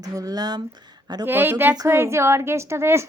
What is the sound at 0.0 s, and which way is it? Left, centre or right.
Speech, right.